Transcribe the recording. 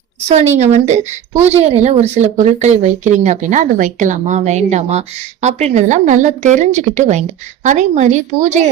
So நீங்கள் வந்து பூஜை அறையில் ஒரு சில பொருட்களை வைக்கிறீங்க அப்படின்னா அது வைக்கலாமா வேண்டாமா அப்படின்றதெல்லாம் நல்லா தெரிஞ்சுக்கிட்டு வைங்க. அதே மாதிரி பூஜை